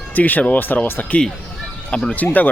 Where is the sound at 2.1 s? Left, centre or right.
Left.